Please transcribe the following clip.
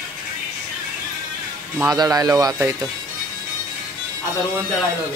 माझा डायलॉग आता इथं. आता रोहनचा डायलॉग.